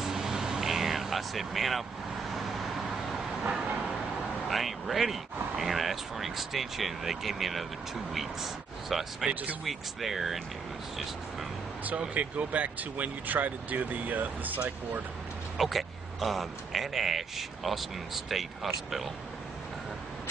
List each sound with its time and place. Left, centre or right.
0.0 s vehicle: centre
4.5 s speech: centre
9.3 s speech: right
9.7 s speech: centre
12.1 s speech: right
15.5 s speech: centre